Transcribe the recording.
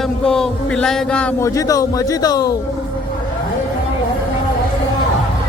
हमको पिलाएगा mojito mojito.